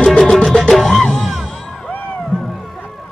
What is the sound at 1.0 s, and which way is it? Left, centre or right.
Music, centre.